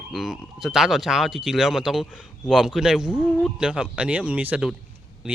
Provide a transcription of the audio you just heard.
สตาร์ทตอนเช้าจริงๆแล้วมันต้อง warm ขึ้นได้วูดนะครับ อันนี้มันมีสะดุด